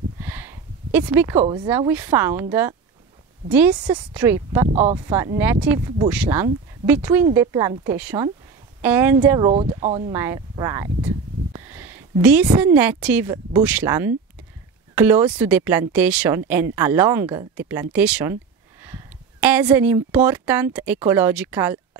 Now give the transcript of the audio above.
It's because we found this strip of native bushland between the plantation and the road on my right. This native bushland, close to the plantation and along the plantation, has an important ecological